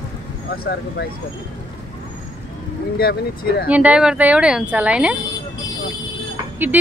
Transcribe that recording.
असारको 22 गते। इन्डिया पनि छिरा। यहाँ ड्राइभर त एउटै हुन्छ होला हैन? कि?